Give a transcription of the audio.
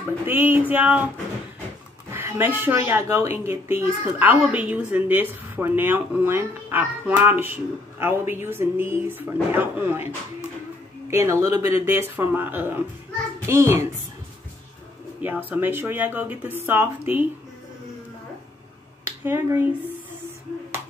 But these, y'all, make sure y'all go and get these, because I will be using this for now on. I promise you, I will be using these for now on. And a little bit of this for my ends, y'all. So make sure y'all go get the Softee hair grease.